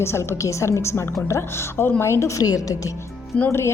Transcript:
ಸ್ವಲ್ಪ ಕೇಸರ್ ಮಿಕ್ಸ್ ಮಾಡ್ಕೊಂಡ್ರೆ ಅವ್ರ ಮೈಂಡು ಫ್ರೀ ಇರ್ತೈತಿ ನೋಡಿರಿ.